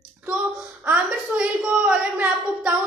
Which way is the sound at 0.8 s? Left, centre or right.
Right.